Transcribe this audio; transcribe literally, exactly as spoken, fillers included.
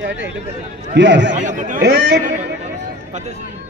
Yes, एक.